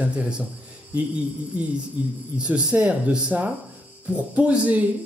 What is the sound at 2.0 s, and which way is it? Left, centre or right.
Speech, right.